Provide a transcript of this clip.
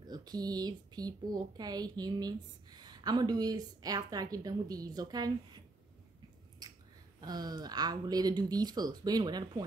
Of kids, people, okay, humans. I'm gonna do this after I get done with these, okay? I will later do these first. But anyway, not the point.